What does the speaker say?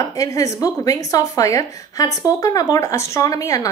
In his book Wings of Fire had spoken about astronomy and